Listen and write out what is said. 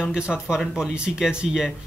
उनके साथ foreign policy कैसी है।